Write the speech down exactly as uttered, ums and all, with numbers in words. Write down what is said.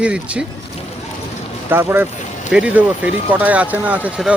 দিচ্ছি, তারপরে ফেরি দেবো, ফেরি কটায় আছে না আছে সেটাও।